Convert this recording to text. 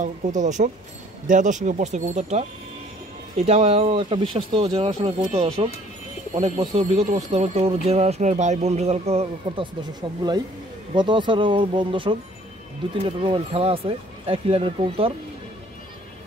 কবুতর দর্শক, 1.5 দশকে পড়ছে কবুতরটা। এটা আমার একটা বিশ্বস্ত জেনারেশনের কবুতর দর্শক। অনেক বছর, বিগত বছর তোর জেনারেশনের ভাই বোন রেজাল্ট করতে আছে দর্শক সবগুলাই। গত বছর ওর বোন দর্শক 2-3টা টুর্নামেন্ট খেলা আছে, একই লাইনের কবুতর।